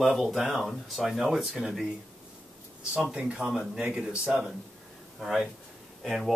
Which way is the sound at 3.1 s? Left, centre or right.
Centre.